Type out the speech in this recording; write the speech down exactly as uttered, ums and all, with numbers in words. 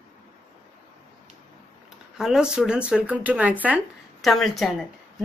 Hello students, welcome to Maths and Tamil channel.